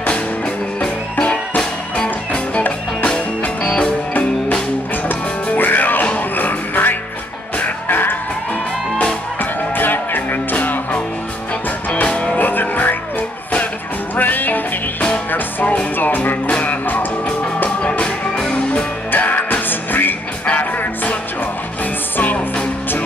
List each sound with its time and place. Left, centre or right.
0.7 s music: centre
4.1 s music: left
9.4 s music: left
12.4 s music: left
14.1 s music: left
17.8 s music: left
19.1 s music: left
20.4 s music: left